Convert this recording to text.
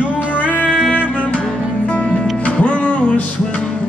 You remember when I was swim.